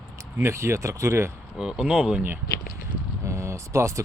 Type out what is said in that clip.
В них є трактори оновлені з пластиковими.